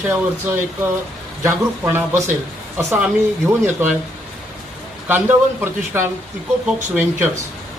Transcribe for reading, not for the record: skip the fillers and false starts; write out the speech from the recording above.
विषयावरचं एक जागरूकपणा बसेल असं आम्ही घेऊन येतो आहे. कांदळवन प्रतिष्ठान, इकोफोक्स व्हेंचर्स.